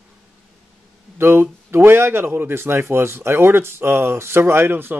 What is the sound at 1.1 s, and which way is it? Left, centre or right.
A man's voice, right.